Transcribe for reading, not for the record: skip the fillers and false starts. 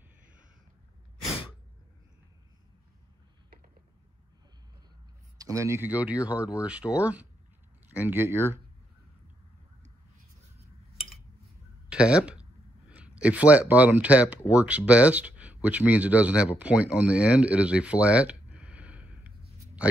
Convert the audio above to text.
And then you can go to your hardware store and get your tap. A flat bottom tap works best, which means it doesn't have a point on the end. It is a flat. I